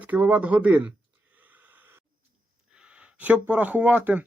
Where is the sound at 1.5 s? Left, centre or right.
Right.